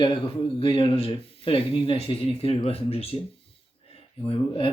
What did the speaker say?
Daleko genialna rzecz. Tak jak nikt na świecie nie kieruje własnym życiem. I mówię,